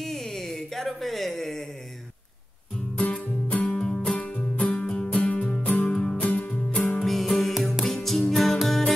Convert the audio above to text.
Quero ver. Meu pintinho amarelo.